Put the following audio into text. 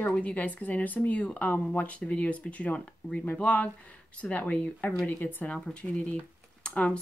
It with you guys because I know some of you watch the videos but you don't read my blog, so that way everybody gets an opportunity.